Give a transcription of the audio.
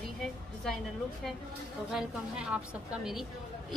है, designer look है। तो welcome है आप सबका मेरी।